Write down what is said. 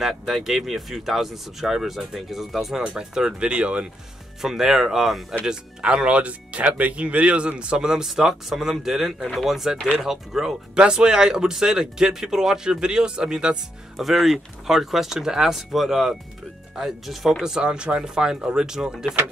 That gave me a few thousand subscribers, I think, because that was only like my third video, and from there, I don't know, I just kept making videos, and some of them stuck, some of them didn't, and the ones that did helped grow. Best way I would say to get people to watch your videos, I mean, that's a very hard question to ask, but I just focus on trying to find original and different